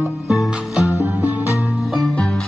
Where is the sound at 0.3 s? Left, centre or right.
Centre.